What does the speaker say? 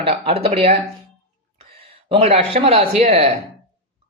வேண்டாம். அடுத்தபடியாக உங்களோட அஷ்டம ராசியை